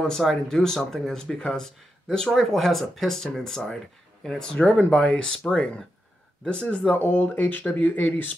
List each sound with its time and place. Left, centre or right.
0.0 s speech: centre
4.6 s speech: left
5.4 s speech: centre
7.0 s speech: left